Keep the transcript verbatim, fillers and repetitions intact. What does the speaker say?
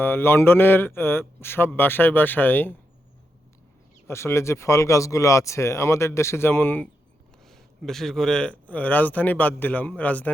লন্ডনের সব বাসায় বাসায় আসলে যে ফল গাছগুলো আছে, আমাদের দেশে যেমন বিশেষ করে রাজধানী বাদ দিলাম, রাজধানী।